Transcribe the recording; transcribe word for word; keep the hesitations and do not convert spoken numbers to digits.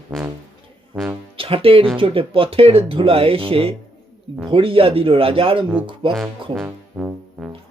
ছাটের চোটে পথের ধুলা এসে ভরিয়া দিল রাজার মুখপক্ষ।